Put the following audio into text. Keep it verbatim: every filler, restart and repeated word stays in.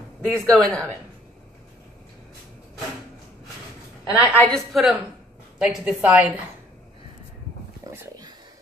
These go in the oven. And I, I just put them like to the side. Let me show you.